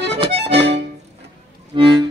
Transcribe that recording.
(no speech)